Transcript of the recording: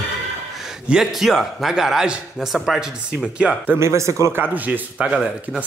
E aqui, ó, na garagem, nessa parte de cima aqui, ó, também vai ser colocado gesso, tá, galera? Aqui na